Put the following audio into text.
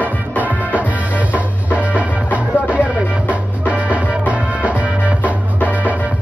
Кто первый?